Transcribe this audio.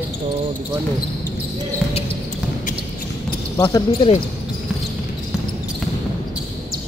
So, di ko ano eh. Buzzer beater eh.